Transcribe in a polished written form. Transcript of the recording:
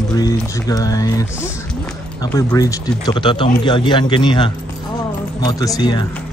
Bridge, guys. Apoy bridge dito kato atong giagian ganiha. Oh. Mao to siya.